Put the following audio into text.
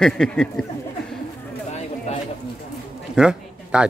ฮะ ใต้